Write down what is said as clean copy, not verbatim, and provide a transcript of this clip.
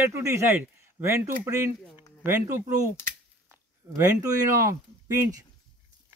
To decide when to prune, when to prove, when to pinch.